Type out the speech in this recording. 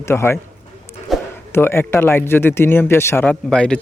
হয়। তো একটা লাইট যদি 3 এম্পিয়ার সারাত বাইরে।